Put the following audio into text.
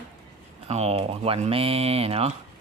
อ๋อวันแม่เนาะ